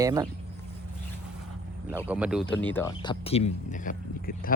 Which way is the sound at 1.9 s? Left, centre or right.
Centre.